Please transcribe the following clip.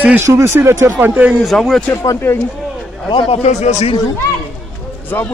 Sishubisile Turffontein, zabuye Turffontein, bahamba phezu kwezindlu.